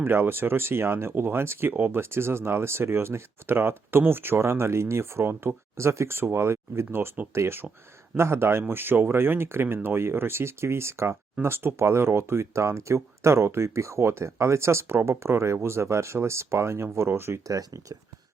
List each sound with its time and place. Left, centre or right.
0.0 s speech: right
17.4 s speech: right